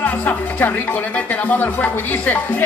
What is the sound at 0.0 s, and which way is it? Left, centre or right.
Speech, left.